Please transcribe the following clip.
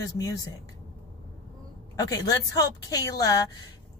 Music. Okay, let's hope Kayla.